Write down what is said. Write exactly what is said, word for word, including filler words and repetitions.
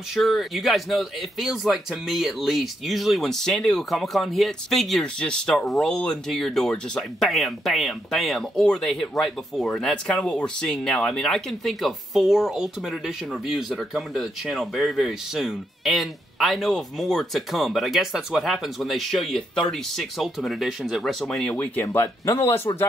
Sure you guys know, it feels like to me at least, usually when San Diego Comic-Con hits, figures just start rolling to your door, just like bam, bam, bam, or they hit right before, and that's kind of what we're seeing now. I mean, I can think of four Ultimate Edition reviews that are coming to the channel very, very soon, and I know of more to come, but I guess that's what happens when they show you thirty-six Ultimate Editions at WrestleMania weekend. But nonetheless, we're